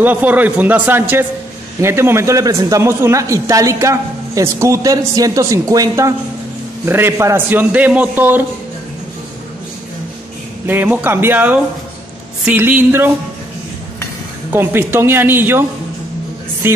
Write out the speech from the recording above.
Forro y Funda Sánchez. En este momento le presentamos una Italika Scooter 150, reparación de motor. Le hemos cambiado cilindro con pistón y anillo. Si